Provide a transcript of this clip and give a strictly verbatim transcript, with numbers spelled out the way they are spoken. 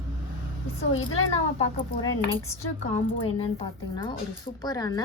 So இதில் நாம் பார்க்க போகிற நெக்ஸ்ட்டு காம்போ என்னன்னு பார்த்தீங்கன்னா, ஒரு சூப்பரான.